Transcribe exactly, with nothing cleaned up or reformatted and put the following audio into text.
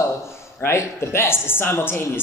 Right? The best is simultaneous.